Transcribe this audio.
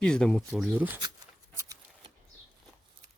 Biz de mutlu oluyoruz.